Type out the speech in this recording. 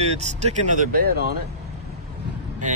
Stick another bed on it.